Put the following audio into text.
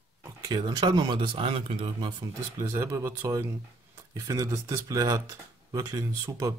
Okay, dann schalten wir mal das ein, dann könnt ihr euch mal vom Display selber überzeugen. Ich finde, das Display hat wirklich ein super